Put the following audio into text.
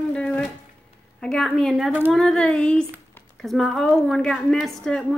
Do it. I got me another one of these because my old one got messed up.